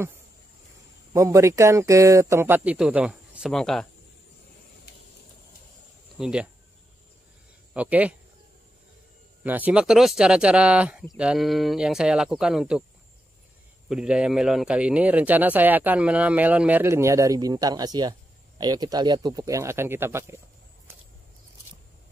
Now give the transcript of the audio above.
Memberikan ke tempat itu, teman, semangka. Ini dia. Oke. Nah, simak terus cara-cara dan yang saya lakukan untuk budidaya melon kali ini. Rencana saya akan menanam melon Merlin ya dari Bintang Asia. Ayo kita lihat pupuk yang akan kita pakai.